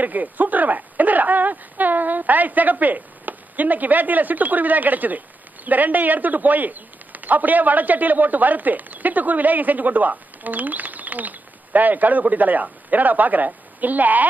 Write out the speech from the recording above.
இருக்கு, சுட்டுருவேன். எந்திரா. ஏய் சிகப்பி, இன்னைக்கு வேட்டையில சிட்டுக்குருவி தான் கிடைச்சது. இந்த ரெண்டையும் எடுத்துட்டு போய் அப்படியே வடச்சட்டியில போட்டு வறுத்து சிட்டுக்குருவி லேகி செஞ்சு கொண்டு வா. டேய் கழுது குட்டி தலையா, என்னடா பாக்குற? இல்ல.